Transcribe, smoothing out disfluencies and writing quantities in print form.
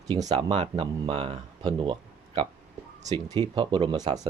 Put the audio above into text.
จึงสามารถนำมาผนวกกับ สิ่งที่พระบรมศาส